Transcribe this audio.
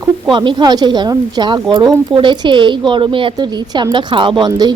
খুব কমই খাওয়া হয়েছে, কারণ যা গরম পড়েছে, এই গরমে এত রিচ আমরা খাওয়া বন্ধই।